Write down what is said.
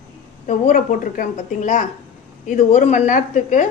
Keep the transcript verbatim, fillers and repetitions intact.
இந்த ஊற போட்டிருக்கேன் பார்த்தீங்களா, இது ஒரு மணி நேரத்துக்கு.